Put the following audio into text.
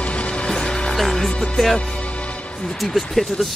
Black flame leapeth there from the deepest pit of the